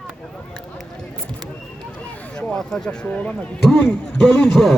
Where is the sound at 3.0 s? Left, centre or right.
Centre.